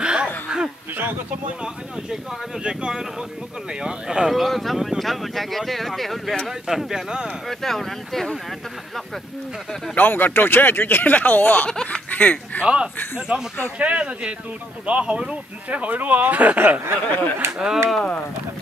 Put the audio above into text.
Dov mus kom raug tsheb tswv tsheb haus. Dov mus raug tsheb no ces tus dov haus ib lub, tus tsheb haus ib lub os.